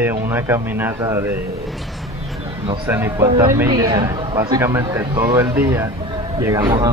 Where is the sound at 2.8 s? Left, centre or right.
Right.